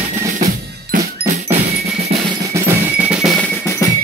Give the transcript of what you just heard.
(no speech)